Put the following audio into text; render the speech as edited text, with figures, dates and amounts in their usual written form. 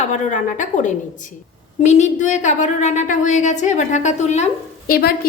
আবারও রান্নাটা করে নিচ্ছি। মিনিট দুয়েক আবারও রান্নাটা হয়ে গেছে। এবার ঢাকা তুললাম। এবার।